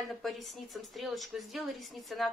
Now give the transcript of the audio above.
По ресницам стрелочку сделала, ресницы. Она